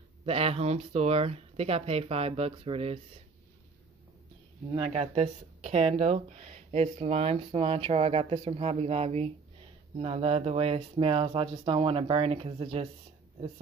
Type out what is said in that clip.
The at-home store. I think I paid $5 for this. And I got this candle. It's lime cilantro. I got this from Hobby Lobby. And I love the way it smells. I just don't want to burn it because it's